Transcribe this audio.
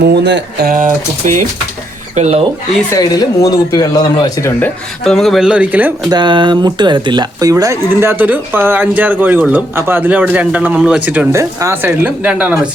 3 കുപ്പിയും വെള്ളവും ഈ സൈഡിൽ 3 കുപ്പി വെള്ളവും നമ്മൾ വെച്ചിട്ടുണ്ട്. അപ്പോൾ നമുക്ക് വെള്ളം ഒരിക്കലും മുട്ട് വരത്തില്ല. അപ്പോൾ ഇവിടെ ഇതിന്റെ അകത്തൊരു 5-6 കോഴി കൊള്ളും. അപ്പോൾ അതിലവിടെ 2 എണ്ണം നമ്മൾ വെച്ചിട്ടുണ്ട്. ആ സൈഡിലും 2 എണ്ണം വെച്ചിട്ടുണ്ട്.